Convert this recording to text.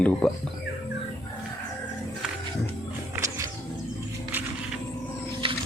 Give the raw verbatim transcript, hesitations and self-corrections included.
Lupa.